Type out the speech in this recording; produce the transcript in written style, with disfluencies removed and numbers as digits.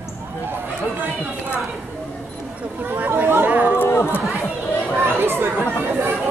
So people act like that.